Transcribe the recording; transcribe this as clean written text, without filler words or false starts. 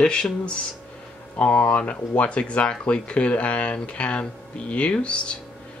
Conditions on what exactly could and can be used.